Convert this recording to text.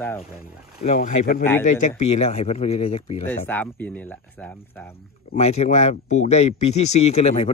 20 ไปนั่นล่ะ แล้วให้ผลผลิตได้จักปีแล้ว ให้ผลผลิตได้จักปีแล้วครับ ได้ 3 ปีนี่ล่ะ สาม หมายถึงว่าปลูกได้ปีที่ 4 ก็เริ่มให้ผล